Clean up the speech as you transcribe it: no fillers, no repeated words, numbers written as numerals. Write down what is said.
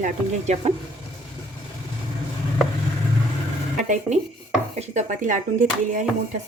लाटून घ्यायची आपण. या टाईपने अशी चपाती लाटून घेतलेली आहे मोठ्या.